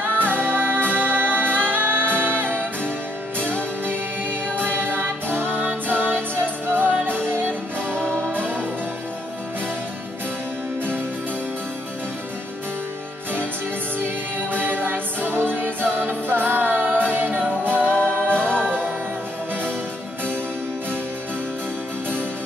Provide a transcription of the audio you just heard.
You and me, we're like pawns on a chessboard, nothing more. Can't you see we're like soldiers on a fire in a war?